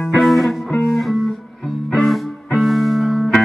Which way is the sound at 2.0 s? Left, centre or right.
Centre.